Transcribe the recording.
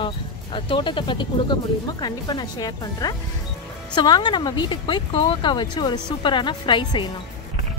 தோட்டத்தை பற்றி கொடுக்க முடியுமோ கண்டிப்பாக நான் ஷேர் பண்ணுறேன். ஸோ வாங்க நம்ம வீட்டுக்கு போய் கோவக்காய் வச்சு ஒரு சூப்பரான ஃப்ரை செய்யலாம்.